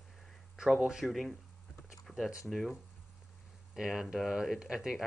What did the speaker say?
Troubleshooting, that's new, and I think.